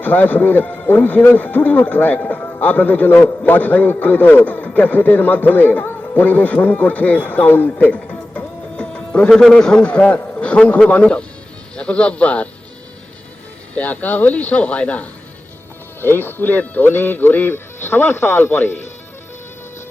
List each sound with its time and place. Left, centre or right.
0.0 s a man's voice: left
7.9 s music: left
9.5 s a man's voice: centre
9.8 s speech: left
13.7 s speech: left
16.0 s speech: left